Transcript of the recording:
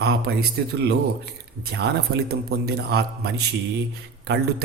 ఆ పరిస్థితుల్లో ధ్యాన ఫలితం పొందిన ఆ మనిషి కళ్ళు